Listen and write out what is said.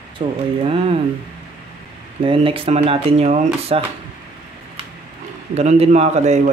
So, ayan. Then, next naman natin yung isa. Ganon din mga ka-DIY.